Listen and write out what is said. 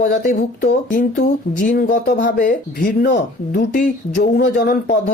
প্রজাতিভুক্ত কিন্তু জিনগতভাবে ভিন্ন দুটি যৌন জনন।